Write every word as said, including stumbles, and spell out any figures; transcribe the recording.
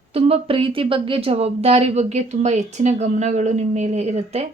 ತುಂಬ ಪ್ರೀತಿ ಬಗ್ಗೆ, ಜವಾಬ್ದಾರಿ ಬಗ್ಗೆ ತುಂಬ ಹೆಚ್ಚಿನ ಗಮನಗಳು ನಿಮ್ಮ ಮೇಲೆ ಇರುತ್ತೆ.